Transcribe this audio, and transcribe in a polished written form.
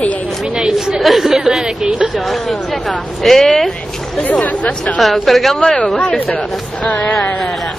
いやいや、みんな1じゃないだけ一緒。私1だから。え出した。あ、これ頑張ればもしかしたら。うん、偉い偉い偉い。